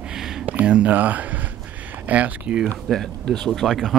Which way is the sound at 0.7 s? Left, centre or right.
Right.